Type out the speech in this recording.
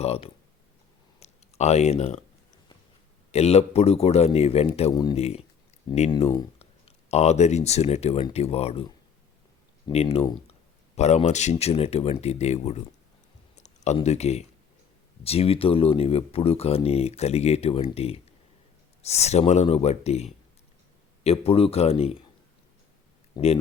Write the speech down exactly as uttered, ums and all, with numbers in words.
కాదు. ఆయన ఎల్లప్పుడూ కూడా నీ వెంట ఉండి నిన్ను ఆదరించినటువంటి వాడు, నిన్ను పరామర్శించినటువంటి దేవుడు. అందుకే జీవితంలో నీవెప్పుడు కానీ కలిగేటువంటి శ్రమలను బట్టి ఎప్పుడూ కానీ నేను.